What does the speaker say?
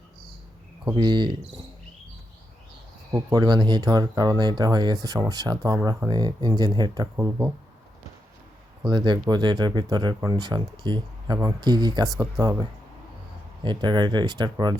খুব পরিমাণে হিট হওয়ার কারণে এটা হয়ে গেছে সমস্যা। তো আমরা এখন ইঞ্জিন হেডটা খুলবো, খুলে দেখবো যে এটার ভিতরের কন্ডিশন কি এবং কি কি কাজ করতে হবে এটা গাড়িটা স্টার্ট করার।